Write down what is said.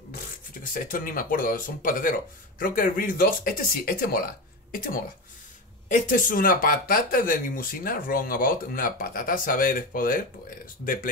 Yo qué sé, estos ni me acuerdo, son patateros. Rocker Beer 2, este sí, este mola. Este mola. Este es una patata de limusina, Roundabout, una patata, saber es poder, pues de Play.